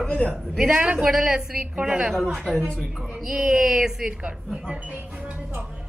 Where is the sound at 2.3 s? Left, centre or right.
Centre.